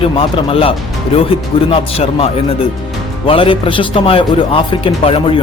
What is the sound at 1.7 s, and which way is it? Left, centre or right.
Speech, left.